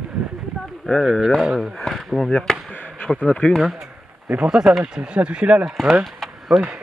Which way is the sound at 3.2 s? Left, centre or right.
Left.